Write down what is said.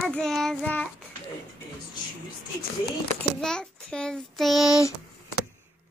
What day is it? It is Tuesday today. Today's Tuesday.